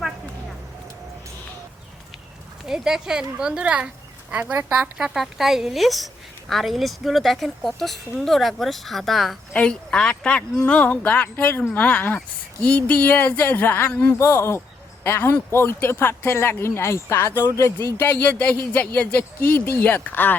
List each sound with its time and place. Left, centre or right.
2.6 s speech: centre
9.5 s speech: centre
14.2 s speech: left